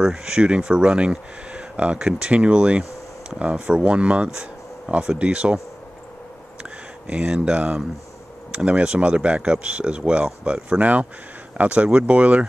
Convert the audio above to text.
We're shooting for running continually for 1 month off of diesel, and then we have some other backups as well. But for now, outside wood boiler.